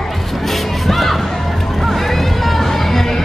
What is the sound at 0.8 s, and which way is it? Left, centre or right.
Music, centre.